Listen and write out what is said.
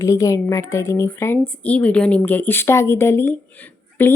ಇಲ್ಲಿಗೆ ಎಂಡ್ ಮಾಡ್ತಾಯಿದ್ದೀನಿ ಫ್ರೆಂಡ್ಸ್. ಈ ವಿಡಿಯೋ ನಿಮಗೆ ಇಷ್ಟ ಆಗಿದ್ದಲ್ಲಿ ಪ್ಲೀಸ್.